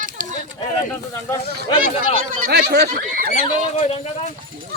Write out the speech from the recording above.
এই।